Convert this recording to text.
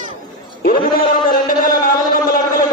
ఎనిమిదవ రౌండ్ 2400 అడుగుల.